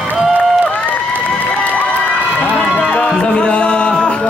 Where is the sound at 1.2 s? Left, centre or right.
Left.